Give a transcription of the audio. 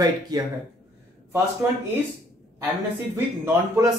किया है। First one is amino acid with non polar.